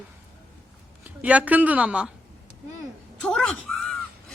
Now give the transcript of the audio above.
Yakındın ama. Çorap.